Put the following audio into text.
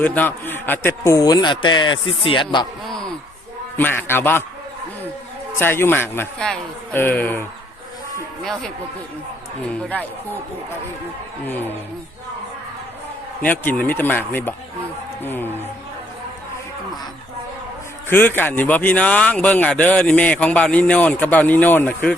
ดเนาะ เอาแต่ปูน เอาแต่สีเสียดบ่ หมากเอาบ่ ใช่อยู่หมากนะ ใช่. เออ แนวเฮ็ดบ่เป็น เฮ็ดบ่ได้ ครูปลูกเอาเอง. แนวกินน่ะมีแต่หมากนี่บ่? มีแต่หมาก. คือกันอยู่บ่พี่น้อง เบิ่งเอาเด้อ นี่แม่ของบ่าวนีโนนกับบ่าวนีโนนน่ะคือ